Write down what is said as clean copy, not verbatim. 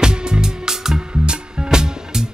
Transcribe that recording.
(no speech)